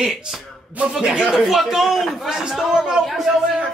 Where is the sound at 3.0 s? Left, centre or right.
Centre.